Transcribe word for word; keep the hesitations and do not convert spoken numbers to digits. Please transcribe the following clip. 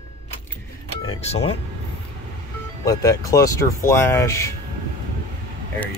Excellent. Let that cluster flash. There you